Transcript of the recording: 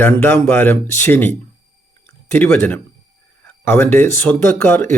രണ്ടാം വാരം ശനി. തിരുവചനം. അവന്റെ സ്വന്തക്കാർ.